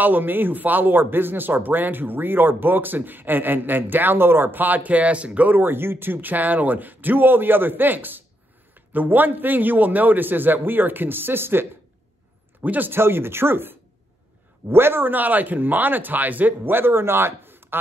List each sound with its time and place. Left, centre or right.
0.0 s speech: right
5.6 s speech: right
12.6 s speech: right
12.9 s speech: right